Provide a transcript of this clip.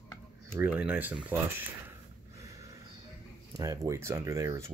Really nice and plush. I have weights under there as